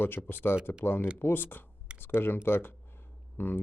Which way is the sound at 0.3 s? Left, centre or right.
Left.